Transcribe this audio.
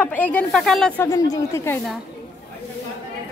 एक जन पकड़ ला, सब जन जीवती कर।